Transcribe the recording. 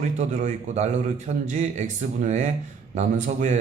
또 들어있고 난로를 켠지 X분 후에 남은 서구의.